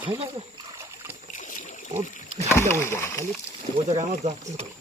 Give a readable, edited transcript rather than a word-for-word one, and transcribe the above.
ও ঝাইলা ওই জায়গা, তাহলে ওই জায়গায় আমার যাচ্ছে।